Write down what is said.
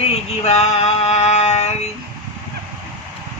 Giwari.